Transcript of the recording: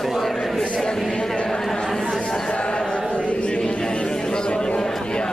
Especialmente a las más necesitadas de tu divina misericordia.